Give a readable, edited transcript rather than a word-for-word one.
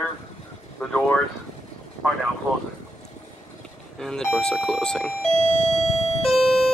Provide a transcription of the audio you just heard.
The doors are now closing. And the doors are closing.